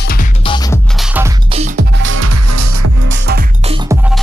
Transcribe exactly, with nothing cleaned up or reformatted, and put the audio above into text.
(no speech)